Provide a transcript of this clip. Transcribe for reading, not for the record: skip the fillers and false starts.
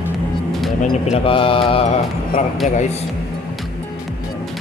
Yan naman yung pinaka trunk niya guys.